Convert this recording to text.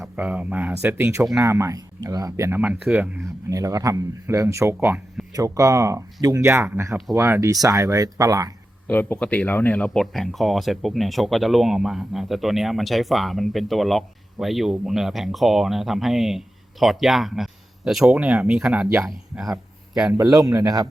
ก็มา setting โช้คหน้าใหม่ แล้วก็เปลี่ยนน้ำมันเครื่องนะครับ อันนี้เราก็ทำเรื่องโช้คก่อน โช้คก็ยุ่งยากนะครับ เพราะว่าดีไซน์ไว้ประหลาด โดยปกติแล้วเนี่ยเราปลดแผงคอเสร็จปุ๊บเนี่ยโช้คก็จะร่วงออกมานะแต่ตัวนี้มันใช้ฝามันเป็นตัวล็อกไว้อยู่เหนือแผงคอนะทำให้ถอดยากนะ แต่โช้คเนี่ยมีขนาดใหญ่นะครับ แกนเบ้อเริ่มเลยนะครับ